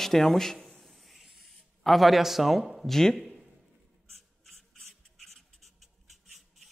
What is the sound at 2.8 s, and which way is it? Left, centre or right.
Speech, centre.